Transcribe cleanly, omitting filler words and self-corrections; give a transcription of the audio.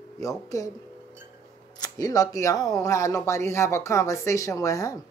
You okay? He lucky I don't have nobody have a conversation with him.